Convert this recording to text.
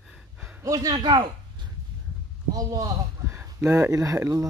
Musnah kau. Allah. La ilaha illallah.